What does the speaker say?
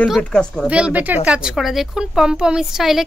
ভেলভেটের কাজ করা। দেখুন পমপম স্টাইলে।